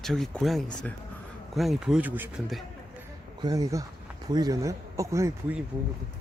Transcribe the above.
저기 고양이 있어요. 고양이 보여주고 싶은데 고양이가 보이려나요? 어, 고양이 보이긴 보이고.